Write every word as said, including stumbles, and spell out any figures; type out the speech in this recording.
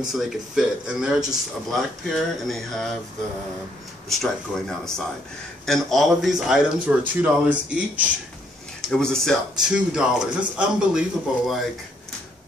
So they could fit, and they're just a black pair, and they have the, the stripe going down the side. And all of these items were two dollars each. It was a sale, two dollars. That's unbelievable. Like,